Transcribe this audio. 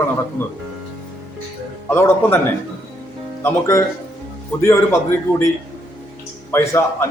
നടക്കുന്നത്. അതോടൊപ്പം തന്നെ നമുക്ക് പുതിയ ഒരു പദ്ധതി കൂടി പൈസ.